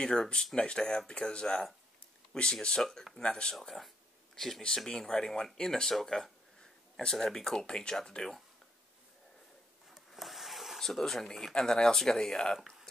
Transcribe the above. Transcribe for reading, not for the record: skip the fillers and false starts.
Speeder's nice to have because we see Ahsoka, not Ahsoka, excuse me, Sabine riding one in Ahsoka, and so that'd be a cool paint job to do. So those are neat. And then I also got a